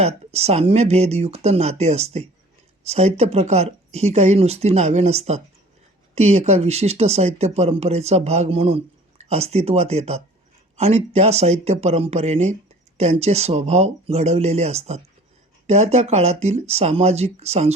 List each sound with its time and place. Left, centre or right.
0.0 s speech: right